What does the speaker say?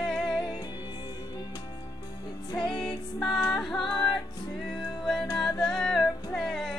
It takes my heart to another place.